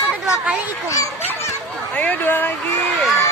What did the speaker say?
Udah dua kali ikut. Ayo dua lagi.